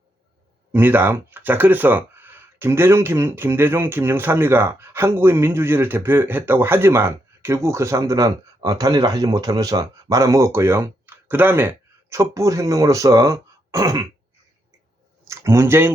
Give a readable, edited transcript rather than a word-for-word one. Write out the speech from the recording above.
자, 그래서 김대중, 김영삼이가 한국의 민주주의를 대표했다고 하지만 결국 그 사람들은 단일화하지 못하면서 말아먹었고요. 그 다음에 촛불혁명으로서 문재인.